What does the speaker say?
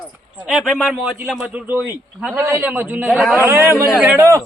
એ ભાઈ, માર મોજીલા મજૂર જોવી. હા, તો લઈ લે મજૂરને. અરે મજૂર હેડો.